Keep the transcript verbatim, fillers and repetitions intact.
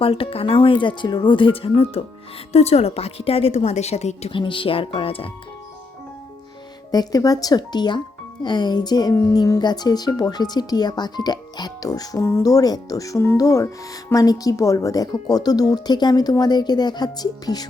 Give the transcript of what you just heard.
কপালটা কানা হয়ে যাচ্ছিল রোদে, জানো তো। তো চলো পাখিটা আগে তোমাদের সাথে একটুখানি শেয়ার করা যাক। দেখতে পাচ্ছ টিয়া, এই যে নিম গাছে এসে বসেছে টিয়া পাখিটা, এত সুন্দর এত সুন্দর, মানে কি বলবো। দেখো কত দূর থেকে আমি তোমাদেরকে দেখাচ্ছি, ভীষণ।